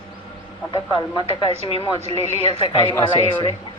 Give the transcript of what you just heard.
आता कलम तर कशी मी मोजलेली असं काही मला एवढे.